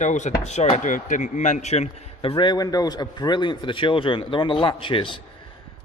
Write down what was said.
Sorry, I didn't mention, the rear windows are brilliant for the children. They're on the latches.